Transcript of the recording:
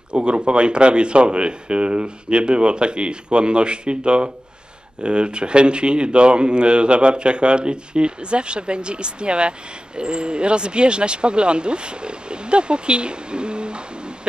Ugrupowań prawicowych nie było takiej skłonności do, czy chęci do zawarcia koalicji. Zawsze będzie istniała rozbieżność poglądów, dopóki